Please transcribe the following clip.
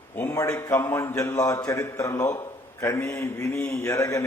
ఉమ్మడి ఖమ్మం జిల్లా చరిత్రలో కని విని ఎరగని.